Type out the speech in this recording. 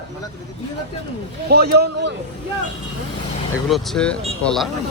এগুলো হচ্ছে কলা।